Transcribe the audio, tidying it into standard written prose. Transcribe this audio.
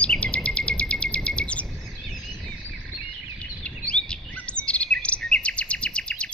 (no speech)